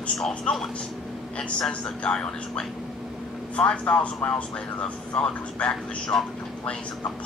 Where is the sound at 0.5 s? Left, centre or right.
Left.